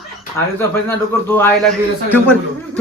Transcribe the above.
आणि झोपायचं नाटक करतो, आईला बिला सगळ्यांना बोलव.